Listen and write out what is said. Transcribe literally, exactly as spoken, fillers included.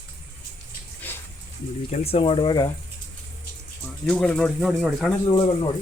ನೋಡಿ, ಈ ಕೆಲಸ ಮಾಡುವಾಗ ಆ, ಇವುಗಳು ನೋಡಿ ನೋಡಿ ನೋಡಿ, ಕಣಜದ ಹುಳುಗಳು ನೋಡಿ.